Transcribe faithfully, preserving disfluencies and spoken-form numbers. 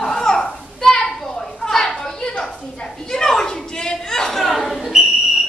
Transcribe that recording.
Bad boy, bad boy, you don't see that. You know what you did.